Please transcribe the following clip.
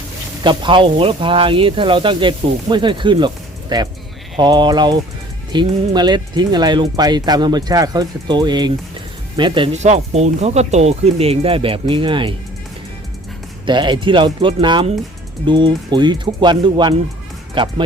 กะเพราโหระพาอย่างนี้ถ้าเราตั้งใจปลูกไม่ค่อยขึ้นหรอก แต่พอเราทิ้งเมล็ดทิ้งอะไรลงไปตามธรรมชาติเขาจะโตเอง แม้แต่ซอกปูนเขาก็โตขึ้นเองได้แบบง่ายๆ แต่ไอ้ที่เรารดน้ำดูปุ๋ยทุกวันทุกวันกลับไม่